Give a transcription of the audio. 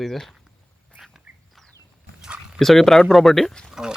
इथे ही सगळी private property. हो.